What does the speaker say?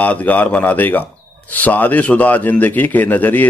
यादगार बना देगा। शादीशुदा जिंदगी के नजरिए।